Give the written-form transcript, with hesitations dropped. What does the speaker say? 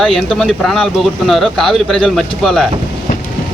ఎంతమంది ప్రాణాలు పోగొట్టుకున్నారో కావలి ప్రజలు మర్చిపోలే.